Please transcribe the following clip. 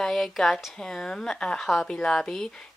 I got him at Hobby Lobby.